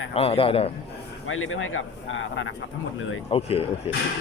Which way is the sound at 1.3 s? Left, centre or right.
Left.